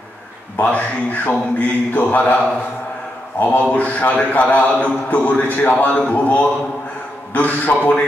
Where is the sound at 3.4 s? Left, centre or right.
Left.